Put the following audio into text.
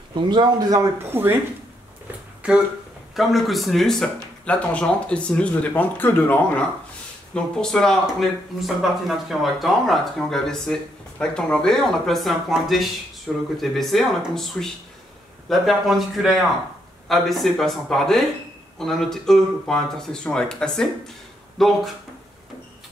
Donc nous avons désormais prouvé que, comme le cosinus, la tangente et le sinus ne dépendent que de l'angle. Donc pour cela, nous sommes partis d'un triangle rectangle, un triangle ABC rectangle en B. On a placé un point D sur le côté BC, on a construit la perpendiculaire ABC passant par D. On a noté E, le point d'intersection avec AC. Donc,